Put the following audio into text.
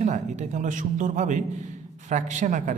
না, এটাকে আমরা সুন্দরভাবে ফ্র্যাকশন আকারে।